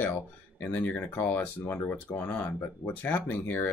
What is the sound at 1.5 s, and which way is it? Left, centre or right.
Speech, left.